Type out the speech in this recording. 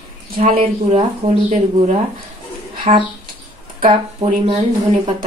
ঝালের গুঁড়া, হলুদের গুঁড়া, হাফ কাপ পরিমাণ ধনেপাতা।